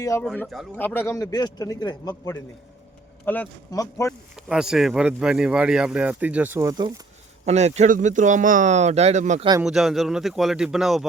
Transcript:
આપણા ગામની બેસ્ટ નીકળે મગફળીની. અલગ મગફળી પાસે ભરતભાઈની વાડી આપણે આ ત્રીજો શો હતો. અને ખેડૂત મિત્રો, આમાં ડાયડમાં કાંઈ મૂંઝાવાની જરૂર નથી. ક્વોલિટી બનાવો.